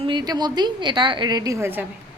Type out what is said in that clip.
মিনিটের মধ্যেই এটা রেডি হয়ে যাবে।